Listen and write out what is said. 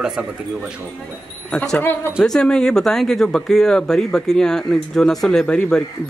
थोड़ा सा बकरियों का शौक हुआ है। अच्छा, वैसे हमें ये बताएं कि जो बरी बकरियां जो नस्ल है, बरी।